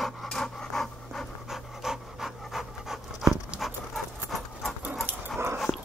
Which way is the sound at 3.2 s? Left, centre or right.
Centre.